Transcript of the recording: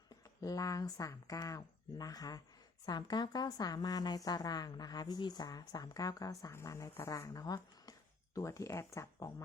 ล่าง 39 นะคะ 3993 มาในตารางนะคะ พี่ๆจ๋า3993 มาในตารางนะคะ ตัวที่แอดจับออกมา